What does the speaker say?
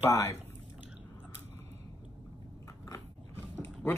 5. Which